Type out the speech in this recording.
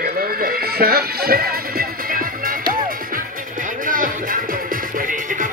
Sa.